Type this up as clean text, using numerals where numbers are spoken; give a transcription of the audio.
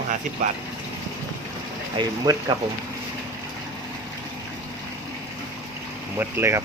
50 บาท ไอ้มืดครับผม มืดเลยครับ